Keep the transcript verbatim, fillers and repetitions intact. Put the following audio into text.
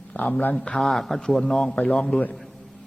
ตามร้านค้าก็ชวนน้องไปร้องด้วย